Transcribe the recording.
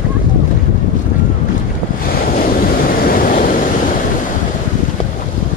(no speech)